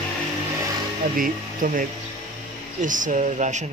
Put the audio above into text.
अभी तुम्हें इस राशन।